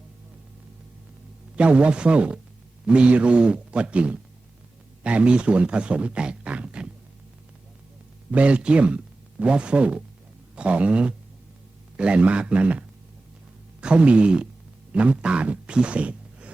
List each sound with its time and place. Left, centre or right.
1.5 s speech: centre
8.3 s speech: centre
13.8 s speech: centre